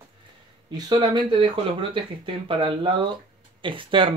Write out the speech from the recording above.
Y solamente dejo los brotes que estén para el lado externo.